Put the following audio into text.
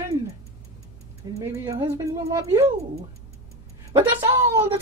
And maybe your husband will love you. But that's all the